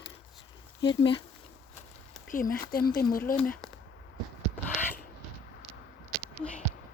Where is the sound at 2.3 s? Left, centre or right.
Left.